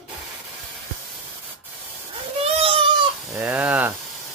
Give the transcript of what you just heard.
Yeah.